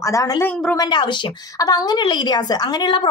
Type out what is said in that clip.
അതാണല്ലോ ഇമ്പ്രൂവ്മെന്റ് ആവശ്യം. അപ്പൊ അങ്ങനെയുള്ള ഏരിയാസ്, അങ്ങനെയുള്ള